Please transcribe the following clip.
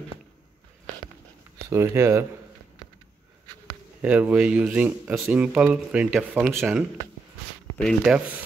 So here we're using a simple printf function, printf.